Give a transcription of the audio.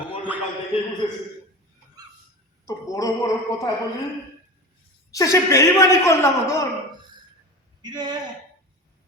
দেখেই বুঝেছি। তো বড় বড় কথা বলি, শেষে বেইমানি করলাম মদন। কিরে?